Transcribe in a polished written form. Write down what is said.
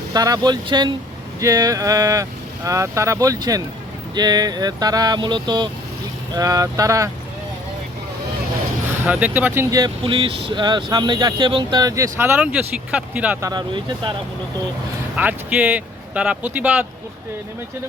তারা বলছেন যে তারা মূলত তারা দেখতে পাচ্ছেন যে পুলিশ সামনে যাচ্ছে এবং তারা যে সাধারণ যে শিক্ষার্থীরা তারা রয়েছে, তারা মূলত আজকে তারা প্রতিবাদ করতে নেমেছেন।